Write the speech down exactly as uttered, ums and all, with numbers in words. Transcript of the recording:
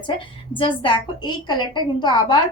Just দেখো, এই কালারটা কিন্তু আবার।